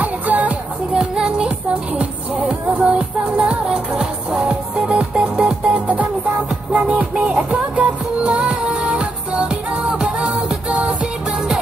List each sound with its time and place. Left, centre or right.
0.0 s music: right
0.9 s music: centre